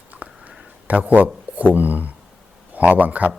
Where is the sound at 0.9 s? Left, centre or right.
Right.